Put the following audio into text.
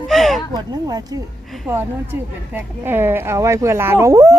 ขวดนึงว่าชื่อพี่พอนู่นชื่อเป็นแพ็ค เออเอาไว้เพื่อหลานว่าวู้